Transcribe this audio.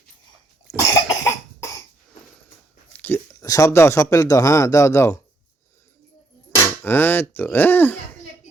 সব দাও, সব প্লেট দাও, হ্যাঁ দাও দাও, হ্যাঁ তো হ্যাঁ।